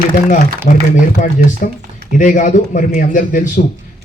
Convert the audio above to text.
విధంగా మరి మేము ఏర్పాటు చేస్తాం. ఇదే కాదు, మరి మీ అందరికి తెలుసు,